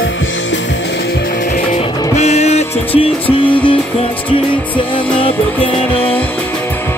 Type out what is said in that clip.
Pay attention to the cracked streets and the broken earth.